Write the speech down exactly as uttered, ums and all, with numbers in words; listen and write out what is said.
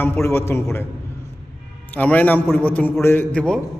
নাম পরিবর্তন করে আমরা এই নাম পরিবর্তন করে দেব।